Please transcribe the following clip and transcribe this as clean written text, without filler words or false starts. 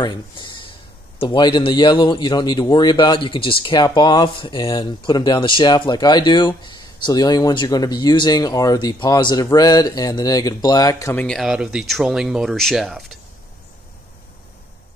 The white and the yellow you don't need to worry about. You can just cap off and put them down the shaft like I do. So the only ones you're going to be using are the positive red and the negative black coming out of the trolling motor shaft.